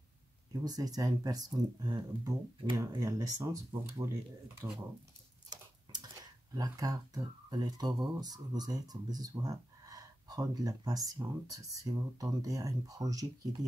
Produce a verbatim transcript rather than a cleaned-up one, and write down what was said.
Et vous êtes une personne euh, bon, il y a, il y a l'essence pour vous les taureaux. La carte, les taureaux, vous êtes besoin prendre la patiente si vous tendez à un projet qui dit.